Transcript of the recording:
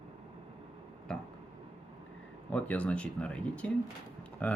Так. От я, значить, на Reddit.